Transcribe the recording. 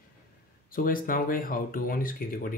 So guys, now guys, how to on screen recording.